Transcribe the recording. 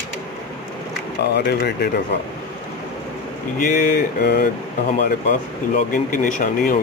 आरिफ रफ़ा। ये हमारे पास लॉगिन की निशानी हो।